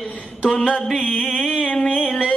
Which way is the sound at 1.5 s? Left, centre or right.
Left.